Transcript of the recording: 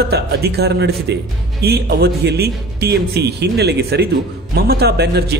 ಅಧಿಕಾರ ನಡೆಸಿದೆ. ಈ ಅವಧಿಯಲ್ಲಿ ಟಿಎಂಸಿ ಹಿನ್ನೆಲೆಗೆ ಸರಿದು ಮಮತಾ ಬ್ಯಾನರ್ಜಿ.